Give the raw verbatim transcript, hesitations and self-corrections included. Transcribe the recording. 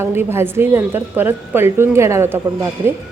चांगली भाजली, नंतर परत पलटून घेणार आहोत आपण भाकरी.